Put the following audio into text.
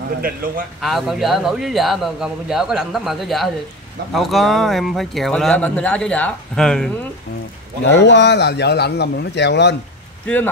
Linh đình luôn á. À còn vợ ngủ với vợ mà còn vợ có lạnh tắm mà cho vợ thì đâu có, em phải trèo lên. Vợ mình lo cho vợ. Ừ. Ngủ á là vợ lạnh là mình mới trèo lên. Chia.